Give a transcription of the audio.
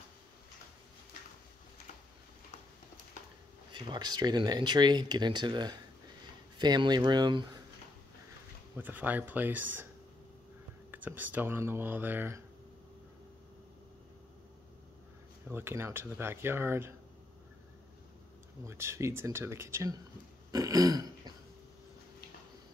If you walk straight in the entry, get into the family room with a fireplace. Got some stone on the wall there. You're looking out to the backyard, which feeds into the kitchen.